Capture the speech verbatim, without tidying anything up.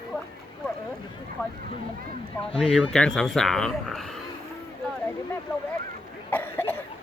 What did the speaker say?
นี่เป็นแก๊งสาวๆ เดี๋ยวแม่ลงเอง